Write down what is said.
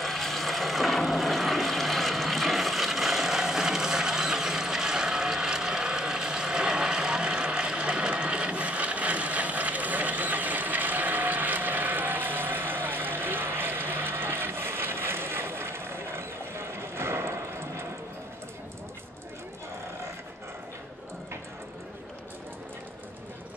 (no speech)